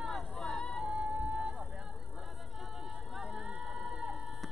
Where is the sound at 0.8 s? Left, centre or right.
Centre.